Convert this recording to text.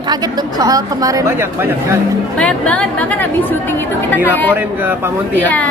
Kaget dong soal kemarin. Banyak, banyak sekali. Banyak banget, bahkan habis syuting itu kita dilaporin ke Pak Monty ya. Iya.